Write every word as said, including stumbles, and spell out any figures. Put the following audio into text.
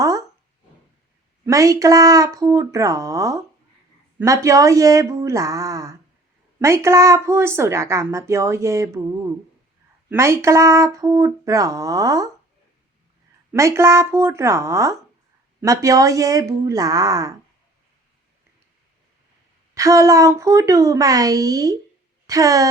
ไม่กล้าพูดหรอ မပြောရဲဘူးလား ไม่กล้าพูดဆိုတာကမပြောရဲဘူး ไม่กล้าพูดหรอ ไม่กล้าพูดหรอ မပြောရဲဘူးလား เธอลองพูดดูไหม เธอ